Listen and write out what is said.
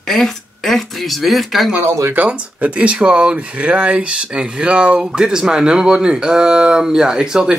Echt, echt triest weer. Kijk maar aan de andere kant. Het is gewoon grijs en grauw. Dit is mijn nummerbord nu. Ja, ik zal het even